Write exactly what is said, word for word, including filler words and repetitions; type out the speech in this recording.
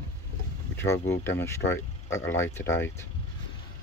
which I will demonstrate at a later date.